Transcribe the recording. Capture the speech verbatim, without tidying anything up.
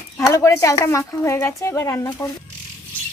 ভালো করে চালটা মাখা হয়ে গেছে, এবার রান্না করব।